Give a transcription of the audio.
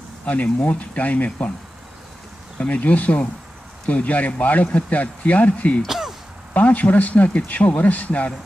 અને મોત ટાઈમે પણ. તમે જોશો તો જ્યારે બાળક હતા ત્યારથી 5 વર્ષના કે 6 વર્ષના.